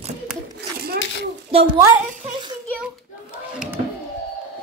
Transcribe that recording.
The what is chasing you?